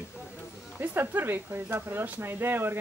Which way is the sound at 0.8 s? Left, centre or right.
Right.